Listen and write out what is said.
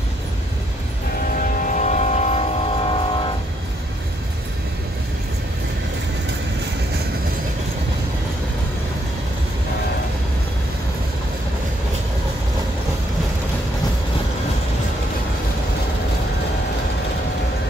(no speech)